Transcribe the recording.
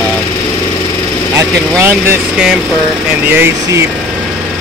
I can run this stamper and the AC.